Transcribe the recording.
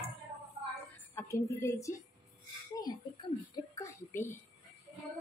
ଆଉ କେମିତି ହେଇଛି ନିହାତି କମେଣ୍ଟରେ କହିବେ।